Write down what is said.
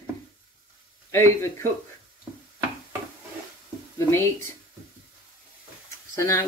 overcook the meat. So now